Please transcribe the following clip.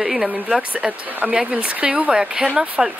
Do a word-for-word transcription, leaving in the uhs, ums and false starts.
En af mine vlogs, at om jeg ikke ville skrive, hvor jeg kender folk.